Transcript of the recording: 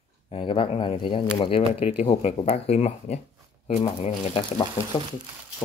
Các bác cũng làm như thế nhá, nhưng mà cái hộp này của bác hơi mỏng nhé, hơi mỏng nên là người ta sẽ bọc không khớp.